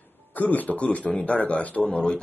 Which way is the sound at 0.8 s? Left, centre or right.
Left.